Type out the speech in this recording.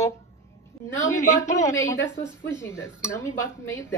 Não me bote no meio das suas fugidas. Não me bote no meio delas.